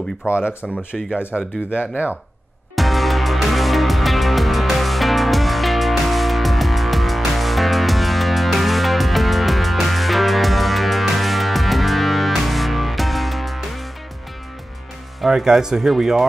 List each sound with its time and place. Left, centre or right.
0.2 s speech: right
0.9 s speech: centre
1.3 s speech: right
2.7 s music: centre
15.2 s speech: centre